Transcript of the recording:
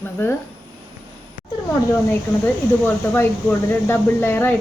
ഒരു മോഡൽ വന്നേക്കുന്നത് ഇതുപോലത്തെ വൈറ്റ് ഗോൾഡിൽ ഡബിൾ ലെയർ.